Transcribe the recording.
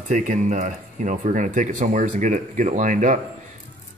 Taking, you know, if we were going to take it somewhere and get it lined up.